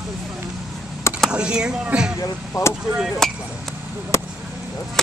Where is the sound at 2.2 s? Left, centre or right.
Left.